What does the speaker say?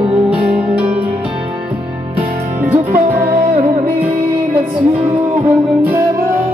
The part of me that you will never.